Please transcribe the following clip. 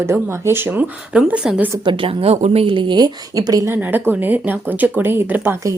மகேஷும் ரொம்ப சந்தோஷப்படுறாங்க. உண்மையிலேயே இப்படிலாம் நடக்கும்னு நான் கொஞ்சம் கூட எதிர்பார்க்க.